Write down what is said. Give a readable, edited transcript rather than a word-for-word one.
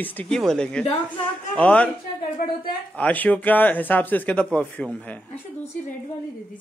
Sticky बोलेंगे। और गड़बड़ होता है। आशु का हिसाब से इसके अंदर परफ्यूम है। आशु दूसरी रेड वाली दे दीजिए।